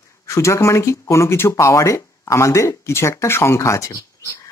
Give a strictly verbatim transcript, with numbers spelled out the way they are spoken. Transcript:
সূচক মানে কি? কোনো কিছু পাওয়ারে আমাদের কিছু একটা সংখ্যা আছে।